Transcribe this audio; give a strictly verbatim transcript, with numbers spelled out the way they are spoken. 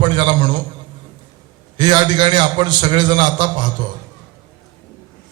आपण ज्याला म्हणू, हे या ठिकाणी आपण सगळेजण आता पाहतो आहोत.